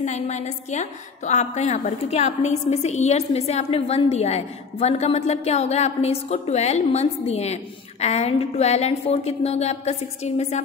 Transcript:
9 minus किया तो आपका यहाँ पर, क्योंकि आपने इसमें से ईयर्स में से आपने 1 दिया है, 1 का मतलब क्या हो गया, आपने इसको 12 मंथ्स दिए हैं। एंड 12 एंड 4 कितना हो गया आपका, 16 में से आप।